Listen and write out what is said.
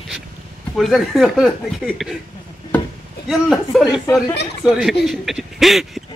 পরিষ্কার নেকি? Yalla, sorry, sorry, sorry.